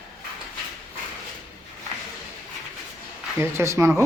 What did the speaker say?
ఇది వచ్చేసి మనకు.